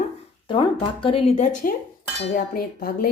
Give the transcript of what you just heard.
ત્રણ ભાગ કરી લીધા છે. હવે આપણે એક ભાગ લઈ.